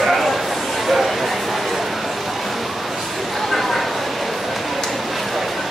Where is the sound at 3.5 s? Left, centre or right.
Centre.